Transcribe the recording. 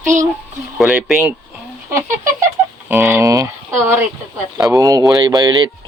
Pink. Kulay pink. Paborito ko. Abo mong kulay violet.